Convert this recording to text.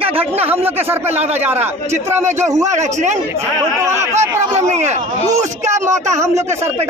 का घटना हम लोग के सर पे लादा जा रहा है। चित्रा में जो हुआ एक्सीडेंट, ऑटो वाला कोई प्रॉब्लम नहीं है, उसका माथा हम लोग के सर पे।